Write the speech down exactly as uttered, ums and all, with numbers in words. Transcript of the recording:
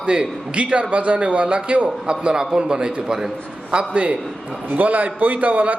আপনি গিটার বাজানেওয়ালাকেও আপনার আপন বানাইতে পারেন, আপনি গলায় পৈতাওয়ালা।